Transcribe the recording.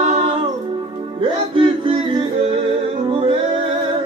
N'etiti gị ebube.